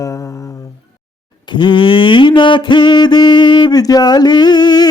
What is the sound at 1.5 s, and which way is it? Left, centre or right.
Music, left.